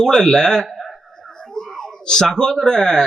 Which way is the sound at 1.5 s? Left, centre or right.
Centre.